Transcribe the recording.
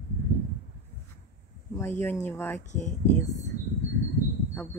Мое Ниваки из